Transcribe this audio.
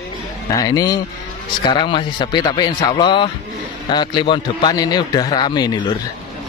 Nah, ini sekarang masih sepi, tapi insya Allah Kliwon depan ini udah rame nih lur.